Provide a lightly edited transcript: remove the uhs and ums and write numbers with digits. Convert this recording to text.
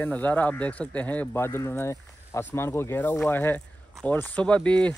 नज़ारा आप देख सकते हैं, बादलों ने आसमान को घेरा हुआ है और सुबह भी।